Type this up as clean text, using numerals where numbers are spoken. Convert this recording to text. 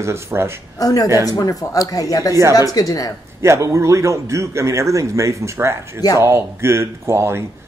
It's fresh. Oh, no, that's wonderful. Okay, yeah, that's good to know. Yeah, but we really don't do, I mean, everything's made from scratch. It's all good quality.